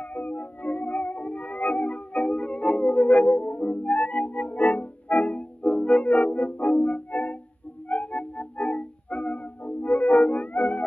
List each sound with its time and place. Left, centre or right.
0.1 s music: left